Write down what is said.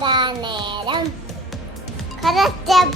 നേരം കുറച്ച്.